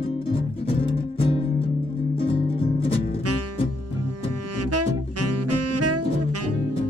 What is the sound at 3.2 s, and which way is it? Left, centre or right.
Music, right.